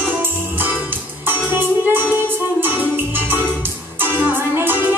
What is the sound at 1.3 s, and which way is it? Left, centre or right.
Music, right.